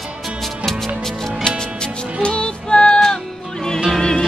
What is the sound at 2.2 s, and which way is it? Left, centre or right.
Music, left.